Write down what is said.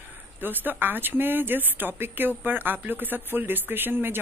दोस्तों, आज मैं जिस टॉपिक के ऊपर आप लोग के साथ फुल डिस्कशन में।